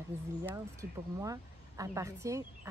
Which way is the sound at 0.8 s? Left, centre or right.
Right.